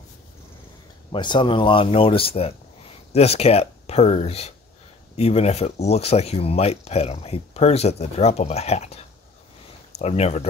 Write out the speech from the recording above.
My son-in-law noticed that this cat purrs even if it looks like you might pet him. He purrs at the drop of a hat. I've never